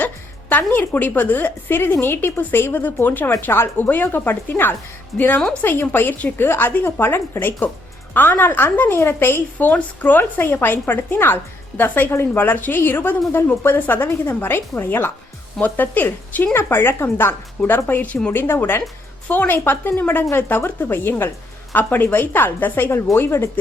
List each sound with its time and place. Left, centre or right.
0.0 s a woman's voice: left